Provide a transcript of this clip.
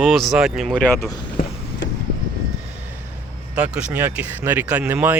По задньому ряду також ніяких нарікань немає.